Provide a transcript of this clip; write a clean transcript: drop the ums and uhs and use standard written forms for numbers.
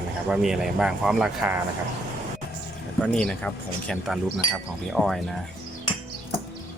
นะครับ ว่ามีอะไรบ้างพร้อมราคานะครับ แล้วก็นี่นะครับผงแคนตาลูปนะครับของพี่อ้อยนะ